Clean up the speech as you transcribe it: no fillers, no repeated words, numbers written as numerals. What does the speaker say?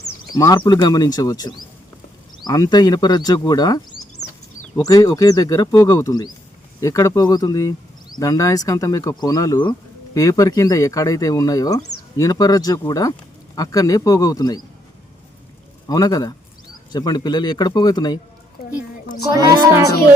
మార్పులు గమనించవచ్చు. అంత ఇనుప రజ్జు కూడా ఒకే ఒకే దగ్గర పోగవుతుంది. ఎక్కడ పోగవుతుంది? దండాయస్కాంతం యొక్క కొనలు పేపర్ కింద ఎక్కడైతే ఉన్నాయో ఇనుప రజ్జు కూడా అక్కడనే పోగవుతున్నాయి. అవునా కదా? చెప్పండి పిల్లలు, ఎక్కడ పోగవుతున్నాయి? అయస్కాంతం.